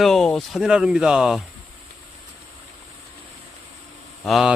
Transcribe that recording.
산이라릅니다. 아,